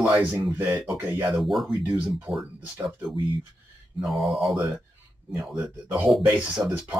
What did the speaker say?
Realizing that, okay, yeah, the work we do is important. The stuff that we've, you know, all the, you know, the whole basis of this